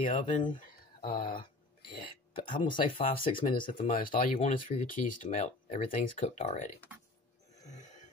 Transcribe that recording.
The oven, yeah, I'm going to say 5-6 minutes at the most. All you want is for your cheese to melt. Everything's cooked already.